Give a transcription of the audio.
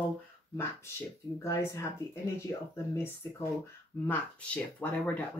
Map shift. You guys have the energy of the mystical map shift, whatever that